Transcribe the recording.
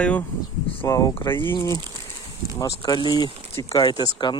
Слава Україні! Москалі, тікайте з каналу.